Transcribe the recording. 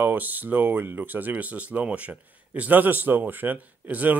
How slow it looks, as if it's a slow motion. It's not a slow motion, it's in